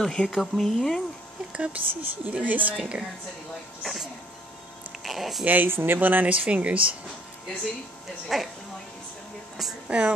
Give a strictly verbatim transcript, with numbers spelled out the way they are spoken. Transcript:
Hiccup man. Hiccups, he's eating his finger. Said he liked to snack. Yeah, he's nibbling on his fingers. Is he? Is he acting like he's gonna get hungry? Well,